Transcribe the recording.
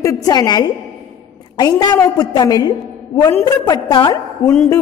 YouTube channel. ஐந்தாம் வகுப்பு தமிழ், ஒன்றுபட்டால் உண்டு.